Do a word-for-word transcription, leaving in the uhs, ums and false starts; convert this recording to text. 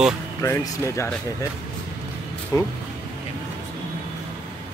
Trends में जा रहे हैं। हूँ।